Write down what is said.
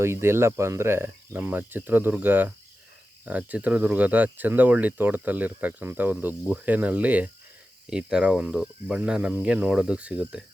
ಇದೆಲ್ಲಪ್ಪ ಅಂದರೆ ನಮ್ಮ ಚಿತ್ರದುರ್ಗದ ಚಂದವಳ್ಳಿ ತೋಟದಲ್ಲಿರ್ತಕ್ಕಂಥ ಒಂದು ಗುಹೆನಲ್ಲಿ ಈ ಥರ ಒಂದು ಬಣ್ಣ ನಮಗೆ ನೋಡೋದಕ್ಕೆ ಸಿಗುತ್ತೆ.